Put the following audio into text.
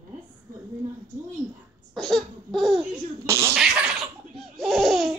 Yes, but we're not doing that. Is your plan?